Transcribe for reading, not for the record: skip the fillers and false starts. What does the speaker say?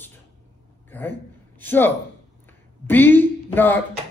Okay? So, be not